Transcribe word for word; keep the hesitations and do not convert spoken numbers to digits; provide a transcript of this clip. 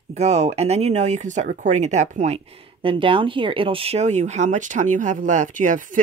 go, and then you know you can start recording at that point. Then down here, it'll show you how much time you have left. You have